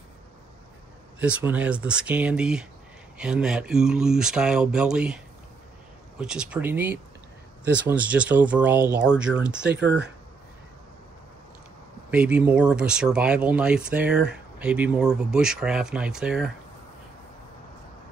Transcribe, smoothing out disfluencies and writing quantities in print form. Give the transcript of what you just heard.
This one has the Scandi and that Ulu style belly, which is pretty neat. This one's just overall larger and thicker. Maybe more of a survival knife there. Maybe more of a bushcraft knife there.